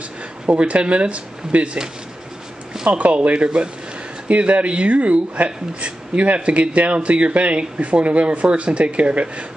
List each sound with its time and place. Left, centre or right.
0.5 s speech: right
2.9 s speech: right